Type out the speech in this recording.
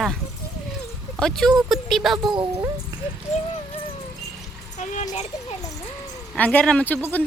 அச்சோ குட்டி பாபு. அங்கே நம்ம சுப்புக்கும்.